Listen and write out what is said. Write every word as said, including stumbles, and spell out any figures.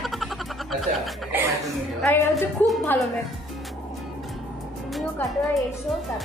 আচ্ছা। আর এরা হচ্ছে খুব ভালো মেয়ে। তুমিও কাটোয়ায় এসো।